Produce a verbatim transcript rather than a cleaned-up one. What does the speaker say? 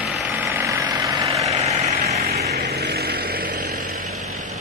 (no speech)